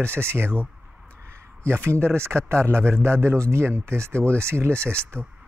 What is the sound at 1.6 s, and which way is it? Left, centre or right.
Speech, right.